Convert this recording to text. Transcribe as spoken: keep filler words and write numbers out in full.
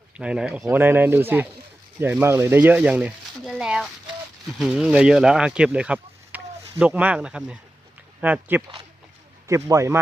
ไหนไหนโอ้โหไหนไหนดูสิ ใหญ่มากเลยได้เยอะยังเนี่ย เยอะแล้ว อื้อหือได้เยอะแล้วอ่ะเก็บเลยครับ ดกมากนะครับเนี่ยน่าเก็บ เก็บบ่อยมาก